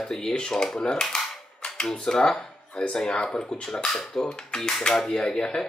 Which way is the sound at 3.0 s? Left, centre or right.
Centre.